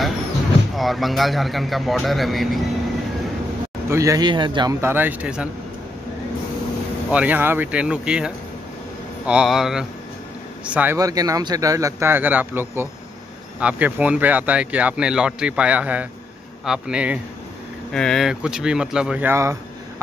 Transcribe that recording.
और बंगाल झारखंड का बॉर्डर है मे बी। तो यही है जामतारा स्टेशन और यहाँ अभी ट्रेन रुकी है। और साइबर के नाम से डर लगता है अगर आप लोग को, आपके फ़ोन पे आता है कि आपने लॉटरी पाया है, आपने कुछ भी मतलब या।